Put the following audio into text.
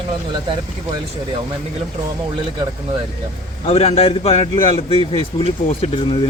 ഒന്നുമില്ല, തെറപ്പിക്ക് പോയാലും ശരിയാവും. എന്തെങ്കിലും ട്രോമ ഉള്ളിൽ കിടക്കുന്നതായിരിക്കാം. അവർ 2018 കാലത്ത് ഈ ഫേസ്ബുക്കിൽ പോസ്റ്റ് ഇട്ടിരുന്നത്.